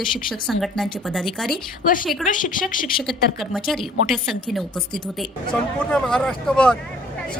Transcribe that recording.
शिक्षक संघटनांचे पदाधिकारी व शेकडो शिक्षक, शिक्षकेतर कर्मचारी मोठ्या संख्येने उपस्थित होते. संपूर्ण महाराष्ट्रभर.